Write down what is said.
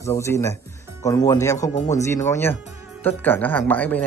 Dâu zin này. Còn nguồn thì em không có nguồn zin đâu nhá. Tất cả các hàng bãi bên.